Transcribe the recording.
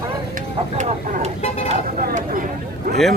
ఏం?